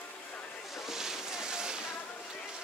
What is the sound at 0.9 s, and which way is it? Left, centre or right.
Boat, centre.